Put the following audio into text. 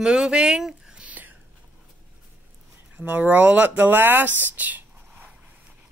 Moving. I'm going to roll up the last.